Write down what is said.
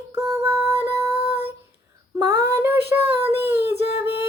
മാനുഷ നീച.